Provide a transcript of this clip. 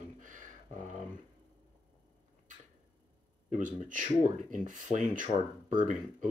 It was matured in flame-charred bourbon